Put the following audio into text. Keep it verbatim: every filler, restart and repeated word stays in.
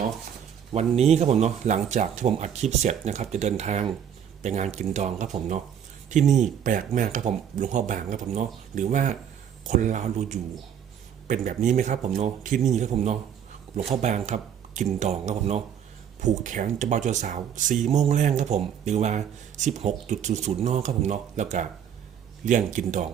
วันนี้ครับผมเนาะหลังจากที่ผมอัดคลิปเสร็จนะครับ จะเดินทางไปงานกินดองครับผมเนาะที่นี่แปลกมากครับผมหลวงพ่อบางครับผมเนาะหรือว่าคนลาวดูอยู่ เป็นแบบนี้ไหมครับผมเนาะที่นี่ครับผมเนาะหลวงพ่อบางครับกินดองครับผมเนาะ ผูกแขนเจ้าบ่าวเจ้าสาวสี่โมงแรงครับผมหรือว่า สิบหกจุดศูนย์ศูนย์นครับผมเนาะแล้วก็ เลี้ยงกินดอง